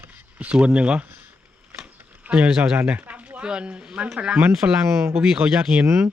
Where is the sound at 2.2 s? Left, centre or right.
Right.